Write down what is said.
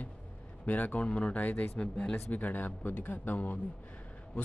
मेरा account monetise है, इसमें बैलेंस भी खड़ा है, आपको दिखाता हूँ अभी।